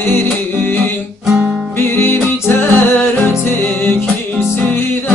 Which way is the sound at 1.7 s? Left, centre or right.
Left.